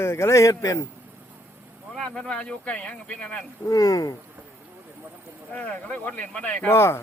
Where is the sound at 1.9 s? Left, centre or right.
Centre.